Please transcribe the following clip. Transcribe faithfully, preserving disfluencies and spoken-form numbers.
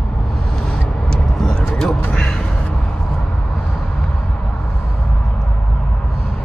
There we go.